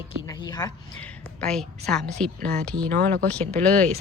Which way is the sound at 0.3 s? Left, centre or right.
Centre.